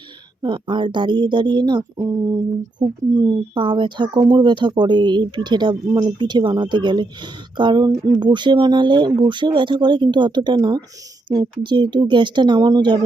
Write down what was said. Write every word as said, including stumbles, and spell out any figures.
আর দাঁড়িয়ে দাঁড়িয়ে না খুব পা ব্যথা, কোমর ব্যথা করে এই পিঠেটা মানে পিঠে বানাতে গেলে। কারণ বসে বানালে বসে ব্যথা করে কিন্তু অতটা না, যেহেতু গ্যাসটা নামানো যাবে।